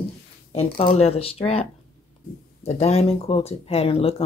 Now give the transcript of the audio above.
And faux leather strap. The diamond quilted pattern look.